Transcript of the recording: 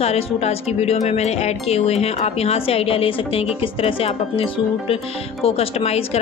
सारे सूट आज की वीडियो में मैंने ऐड किए हुए हैं। आप यहाँ से आइडिया ले सकते हैं कि किस तरह से आप अपने सूट को कस्टमाइज़ करा।